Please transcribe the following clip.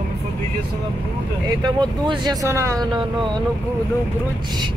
Foi injeção na bunda. Ele tomou duas injeções no glúteo.